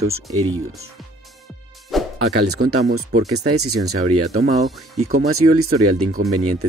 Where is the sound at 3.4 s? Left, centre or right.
Right.